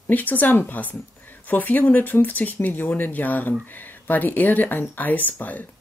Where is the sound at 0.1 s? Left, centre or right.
Left.